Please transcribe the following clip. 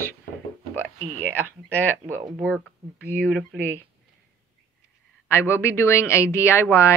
But yeah, that will work beautifully. I will be doing a DIY.